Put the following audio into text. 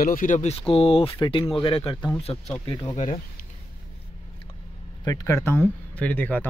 चलो फिर अब इसको फिटिंग वगैरह करता हूँ, सब सॉकेट वगैरह फिट करता हूँ, फिर दिखाता हूँ।